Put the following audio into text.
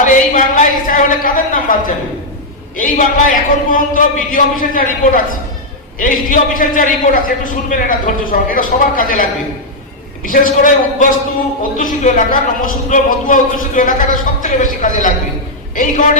তাহলে এই বাংলায় এসআই হলে কাদের নাম বাদ যাবে? এই বাংলায় এখন পর্যন্ত বিডিও অফিসের যা রিপোর্ট আছে, এইচডি অফিসের যা রিপোর্ট আছে, একটু শুনবেন এটা ধৈর্য সহকারে, এটা সবার কাজে লাগবে। বিশেষ করে উদ্বাস্তু অধ্যুষিত এলাকা, নমশূদ্র মতুয়া অধ্যুষিত এলাকাটা সব থেকে বেশি কাজে লাগবে। এই কারণে।